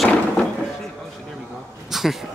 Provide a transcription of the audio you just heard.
Oh shit, there we go.